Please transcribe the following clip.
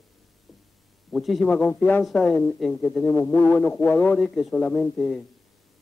Muchísima confianza en que tenemos muy buenos jugadores que solamente